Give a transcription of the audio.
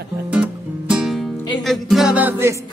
Entradas.